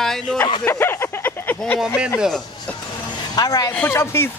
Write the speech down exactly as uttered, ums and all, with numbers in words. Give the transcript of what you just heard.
I ain't doing no hips. Boom, I'm in there. All right, put your piece.